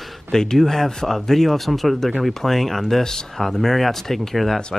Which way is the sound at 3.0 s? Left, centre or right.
Centre.